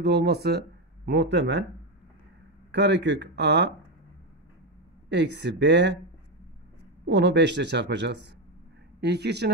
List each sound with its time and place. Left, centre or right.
0.0 s speech: right
2.7 s speech: right
5.1 s speech: right
7.1 s speech: right